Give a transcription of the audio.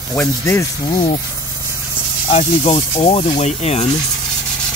When this roof actually goes all the way in,